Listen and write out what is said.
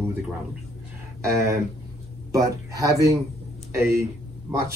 The ground. But having a much